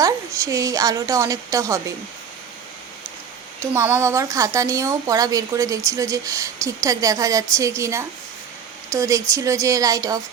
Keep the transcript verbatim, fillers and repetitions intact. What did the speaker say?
সেই আলোটা অনেকটা হবে। তো মামা বাবার খাতা নিয়েও পড়া বের করে দেখছিল যে ঠিকঠাক দেখা যাচ্ছে কি না। তো দেখছিল যে লাইট অফ।